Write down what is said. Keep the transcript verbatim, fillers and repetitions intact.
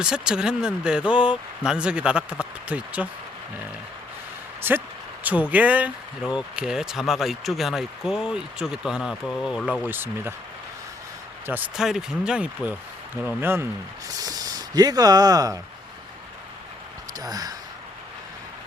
세척을 했는데도 난석이 나닥다닥 붙어 있죠. 예. 세촉에 이렇게 자마가 이쪽에 하나 있고 이쪽에 또 하나 올라오고 있습니다. 자, 스타일이 굉장히 이뻐요. 그러면 얘가 자.